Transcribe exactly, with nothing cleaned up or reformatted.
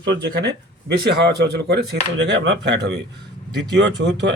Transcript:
Floor যেখানে বেশি হাওয়া চলাচল করে সেই সব জায়গায় আপনার ফ্ল্যাট হবে। দ্বিতীয়, চতুর্থ।